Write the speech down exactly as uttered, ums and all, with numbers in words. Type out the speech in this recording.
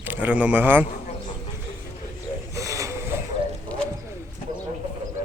Renault Megane.